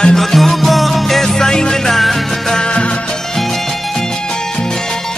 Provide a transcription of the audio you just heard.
Lo tuvo esa ingrata.